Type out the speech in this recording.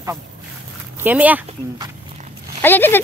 Okay, ambil lah. Ayo, ayo.